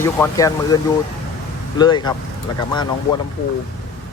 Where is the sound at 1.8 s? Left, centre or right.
Centre.